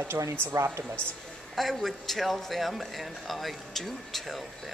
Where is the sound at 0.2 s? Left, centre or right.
Right.